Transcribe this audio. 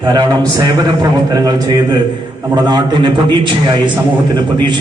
ധാരാളം സേവന പ്രവർത്തനങ്ങൾ ചെയ്ത് നമ്മുടെ നാട്ടിന് പ്രതീക്ഷയായി, സമൂഹത്തിന് പ്രതീക്ഷ.